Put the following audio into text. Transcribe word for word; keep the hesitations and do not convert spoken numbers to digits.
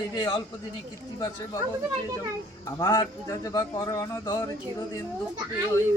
অল্প দিনে কীর্তিবাসে ভব। আমার পূজা যাবা কর অনধর, চিরদিন দুঃখ।